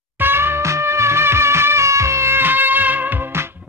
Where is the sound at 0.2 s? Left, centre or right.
Right.